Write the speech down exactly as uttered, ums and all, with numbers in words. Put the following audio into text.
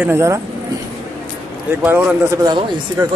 नज़ारा एक बार और अंदर से बता दूँ, इसी का।